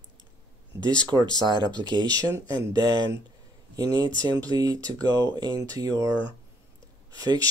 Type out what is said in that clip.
Discord side application, and then you need simply to go into your